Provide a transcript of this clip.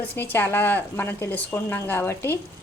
చాలా మనం తెలుసుకుంటున్నాం కాబట్టి.